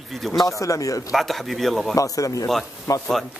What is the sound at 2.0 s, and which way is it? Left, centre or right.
Speech, left.